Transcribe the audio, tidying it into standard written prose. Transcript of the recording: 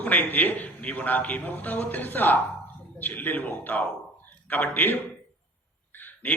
కొడుకునైతే నీవు నాకేమవుతావో తెలుసా? చెల్లెలు అవుతావు. కాబట్టి.